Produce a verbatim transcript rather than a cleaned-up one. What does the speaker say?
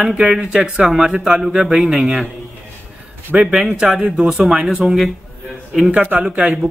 Uncredited checks का हमारे से ताल्लुक है भाई? नहीं है भाई। बैंक चार्जेस दो सौ माइनस होंगे, इनका ताल्लुक कैश बुक।